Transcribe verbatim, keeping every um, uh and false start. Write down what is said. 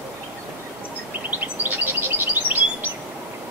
(no speech)